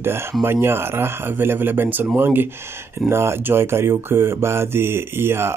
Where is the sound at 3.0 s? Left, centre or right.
Right.